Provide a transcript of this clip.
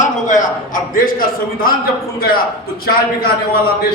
हो गया और देश का संविधान जब खुल गया तो चाय बिकाने वाला देश।